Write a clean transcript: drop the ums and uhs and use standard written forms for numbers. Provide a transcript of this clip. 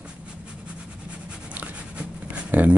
And